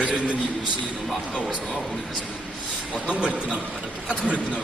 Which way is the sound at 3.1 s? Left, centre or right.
Right.